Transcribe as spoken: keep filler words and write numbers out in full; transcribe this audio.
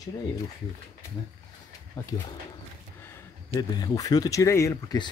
Tirei ele, o filtro, né? Aqui, ó. Vê bem, o filtro eu tirei ele, porque